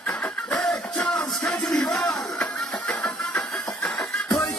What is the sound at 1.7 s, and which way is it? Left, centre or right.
Music, centre.